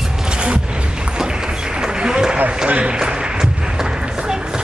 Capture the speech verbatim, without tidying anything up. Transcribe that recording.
Six.